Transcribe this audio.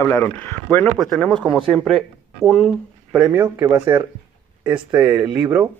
Hablaron. Bueno, pues tenemos como siempre un premio que va a ser este libro.